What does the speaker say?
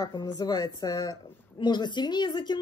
Как он называется, можно сильнее затянуть.